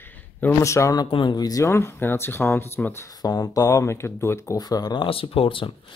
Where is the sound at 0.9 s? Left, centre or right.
Left.